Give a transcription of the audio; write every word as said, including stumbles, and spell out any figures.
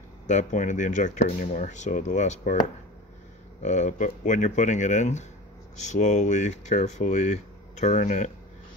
that point of the injector anymore. So the last part. Uh, but when you're putting it in, slowly, carefully turn it.